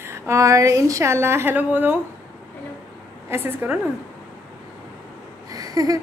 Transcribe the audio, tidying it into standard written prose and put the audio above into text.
और इंशाल्लाह हेलो बोलो, ऐसे करो ना।